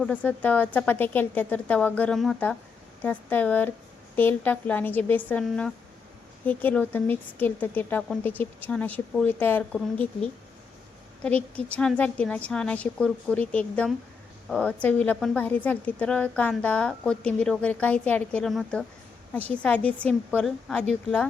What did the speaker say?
थोडंसं चपात्या केल्या तर तवा गरम होता, त्याच तव्यावर तेल टाकलं आणि जे बेसन हे केलं होतं, मिक्स केलं होतं, ते टाकून त्याची छान अशी पोळी तयार करून घेतली. तर इतकी छान झाली ना, छान अशी कुरकुरीत एकदम, चवीला पण भारी झाली. तर कांदा, कोथिंबीर वगैरे काहीच ॲड केलं नव्हतं, अशी साधी सिंपल आद्विकला.